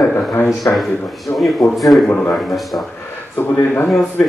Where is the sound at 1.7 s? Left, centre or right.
Centre.